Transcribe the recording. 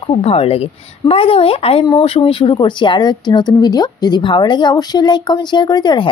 খুব ভালো লাগে। By the way, আমি মৌসুমি, শুরু করছি আরও একটি নতুন ভিডিও। যদি ভালো লাগে অবশ্যই like, comment, share করে দিও। আর হ্যাঁ।